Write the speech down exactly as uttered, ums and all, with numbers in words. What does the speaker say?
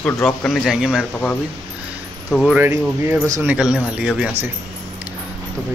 को ड्रॉप करने जाएंगे मेरे पापा अभी, तो वो रेडी हो गई है, बस वो निकलने वाली है अभी यहाँ से। तो भाई।